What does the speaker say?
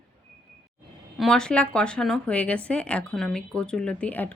মশলা কষানো হয়ে গেছে, এখন আমি কচুরলতি অ্যাড।